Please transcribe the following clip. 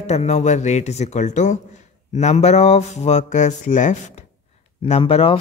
Turnover rate is equal to number of workers left, number of